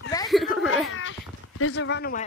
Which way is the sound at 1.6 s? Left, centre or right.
Left.